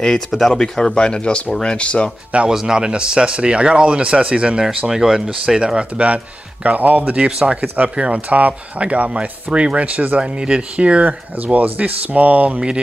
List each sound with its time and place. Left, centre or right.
0.5 s speech: centre
2.5 s speech: centre
4.6 s speech: centre; by 7.2 s right
7.2 s speech: centre
7.6 s speech: right
12.5 s speech: centre